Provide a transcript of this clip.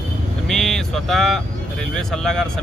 मी स्वतः रेल्वे सल्लागार.